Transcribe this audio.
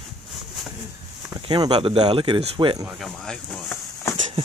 My camera about to die. Look at it sweating. Oh, I got my ice water.